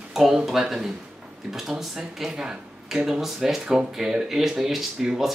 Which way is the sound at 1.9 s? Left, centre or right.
Centre.